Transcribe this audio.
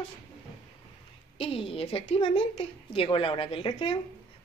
Y efectivamente, llegó la hora del recreo.